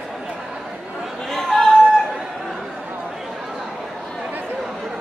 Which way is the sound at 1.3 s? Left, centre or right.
Centre.